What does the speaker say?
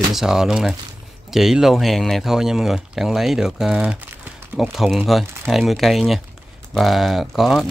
Xịn sò luôn nè. Chỉ lô hàng này thôi nha mọi người, chẳng lấy được một thùng thôi, 20 cây nha. Và có.